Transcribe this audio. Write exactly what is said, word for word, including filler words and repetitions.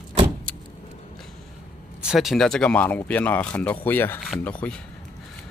车停在这个马路边了，很多灰啊，很多灰。